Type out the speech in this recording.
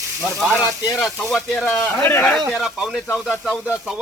12, 13, 13.25, 13.5, 13.75, 14, 14, सव्वा.